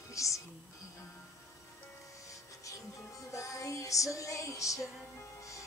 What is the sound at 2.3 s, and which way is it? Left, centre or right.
Music, left.